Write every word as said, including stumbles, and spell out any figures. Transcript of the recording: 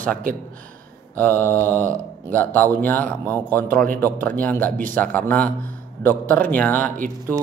Sakit, eh, nggak taunya mau kontrol ini dokternya nggak bisa karena dokternya itu.